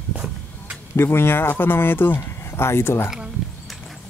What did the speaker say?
Dia punya apa namanya itu? Ah, itulah.